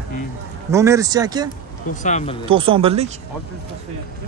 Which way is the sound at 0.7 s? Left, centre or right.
Centre.